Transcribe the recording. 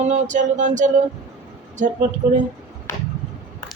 চলো গান চলো ঝটপট করে।